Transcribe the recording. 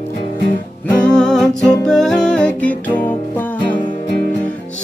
ང་ཚོ་བོད་ཀྱི་འབྲོག་པ།